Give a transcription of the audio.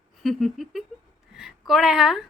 कोण आहे हा?